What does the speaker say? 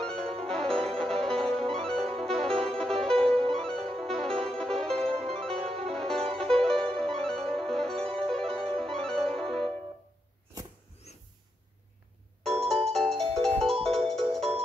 (no speech)